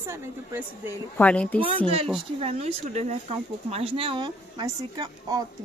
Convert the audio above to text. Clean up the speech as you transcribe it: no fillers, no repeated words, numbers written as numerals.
Excelente o preço dele. 45. Quando ele estiver no escuro, ele vai ficar um pouco mais neon, mas fica ótimo.